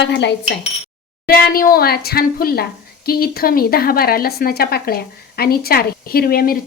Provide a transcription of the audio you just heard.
घालायचा आहे. आणि ओवा छान फुलला की इथं मी 10-12 लसणाच्या पाकळ्या आणि 4 हिरव्या मिरच्या.